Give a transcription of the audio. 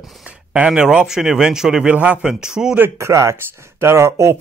And eruption eventually will happen through the cracks that are open.